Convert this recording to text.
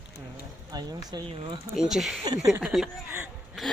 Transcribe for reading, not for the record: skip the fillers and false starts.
Ayaw sa'yo. Enjoy.